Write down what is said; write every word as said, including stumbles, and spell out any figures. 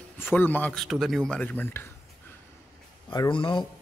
Full marks to the new management. I don't know.